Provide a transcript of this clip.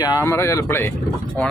Camera ചിലപ്പോഴേ.